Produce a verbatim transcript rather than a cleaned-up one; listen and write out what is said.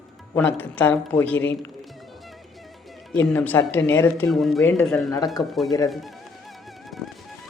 உனக்கு தரப்போகிறேன். இன்னும் சற்று நேரத்தில் உன் வேண்டுதல் நடக்கப் போகிறது.